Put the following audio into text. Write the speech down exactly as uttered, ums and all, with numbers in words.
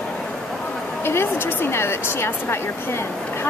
It is interesting, though, that she asked about your pen. How